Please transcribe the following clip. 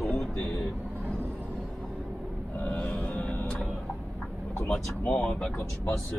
L'autoroute et automatiquement, hein, bah, quand tu passes.